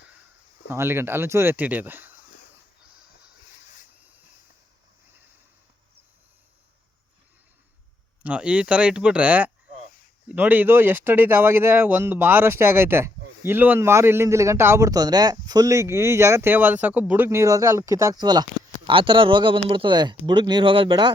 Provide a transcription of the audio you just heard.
ಅಲ್ಲಿ ಗಂಟೆ ಅಲ್ಲೊಂಚೂರು ಎತ್ತಿಡಿ ಅದು. ಈ ಥರ ಇಟ್ಬಿಟ್ರೆ ನೋಡಿ, ಇದು ಎಷ್ಟು ಅಡಿ ತೇವಾಗಿದೆ, ಒಂದು ಮಾರಷ್ಟೇ ಆಗೈತೆ. ಇಲ್ಲೂ ಒಂದು ಮಾರು ಇಲ್ಲಿಂದ ಇಲ್ಲಿ ಗಂಟೆ ಆಗ್ಬಿಡ್ತು ಅಂದರೆ ಫುಲ್ ಈಗ ಈ ಜಾಗ ತೇವಾದ ಸಾಕು, ಬುಡಕ್ಕೆ ನೀರು ಹೋದರೆ ಅಲ್ಲಿ ಕಿತ್ತಾಕ್ತದಲ್ಲ, ಆ ಥರ ರೋಗ ಬಂದ್ಬಿಡ್ತದೆ. ಬುಡಕ್ಕೆ ನೀರು ಹೋಗೋದು ಬೇಡ.